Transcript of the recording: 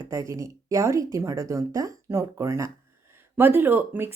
ಇದ್ದೀನಿ. ಯಾವ ರೀತಿ ಮಾಡೋದು ಅಂತ ನೋಡ್ಕೊಳ್ಳೋಣ. ಮೊದಲು ಮಿಕ್ಸಿ.